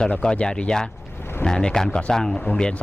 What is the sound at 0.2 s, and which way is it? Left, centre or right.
Speech, centre.